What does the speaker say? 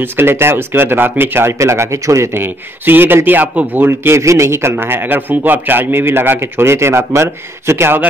Use कर लेता है, उसके बाद रात में चार्ज पे लगा के छोड़ देते हैं। सो ये गलती आपको भूल के भी नहीं करना है। अगर फोन को आप चार्ज में भी लगा के छोड़ देते हैं रात भर, तो क्या होगा?